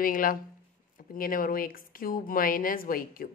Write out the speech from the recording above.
அப்போ இங்கே என்ன வரும்? X cube minus y cube.